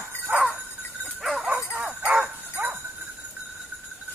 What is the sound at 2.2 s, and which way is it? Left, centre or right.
Bow-wow, right.